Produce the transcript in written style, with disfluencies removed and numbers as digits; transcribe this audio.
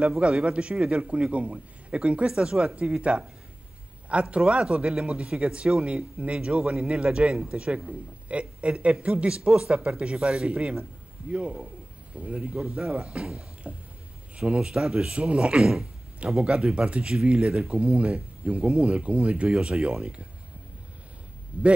L'avvocato di parte civile di alcuni comuni. Ecco, in questa sua attività ha trovato delle modificazioni nei giovani, nella gente? Cioè è più disposta a partecipare di prima? Io, come le ricordava, sono stato e sono avvocato di parte civile del comune, di un comune, il comune di Gioiosa Ionica. Beh,